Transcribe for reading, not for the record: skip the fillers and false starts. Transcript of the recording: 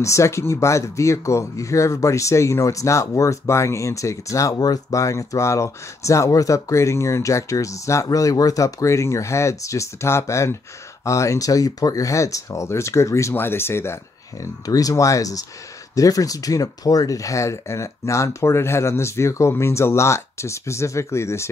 The second you buy the vehicle, you hear everybody say, you know, it's not worth buying an intake. It's not worth buying a throttle. It's not worth upgrading your injectors. It's not really worth upgrading your heads, just the top end, until you port your heads. Well, there's a good reason why they say that. And the reason why is the difference between a ported head and a non-ported head on this vehicle means a lot to specifically this.